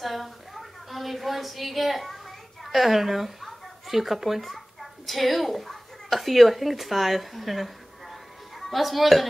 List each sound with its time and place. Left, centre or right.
0.0 s a woman's voice: centre